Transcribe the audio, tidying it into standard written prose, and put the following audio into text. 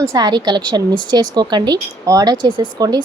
Sari collection miss చేసుకోకండి, order చేసేసుకోండి.